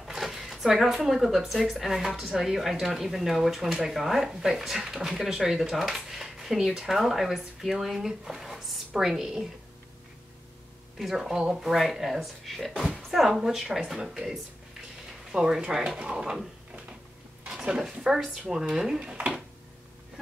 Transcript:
So I got some liquid lipsticks, and I have to tell you, I don't even know which ones I got, but I'm gonna show you the tops. Can you tell I was feeling springy? These are all bright as shit. So let's try some of these. Well, we're gonna try all of them. So the first one,